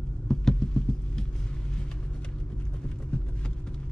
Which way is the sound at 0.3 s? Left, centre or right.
Centre.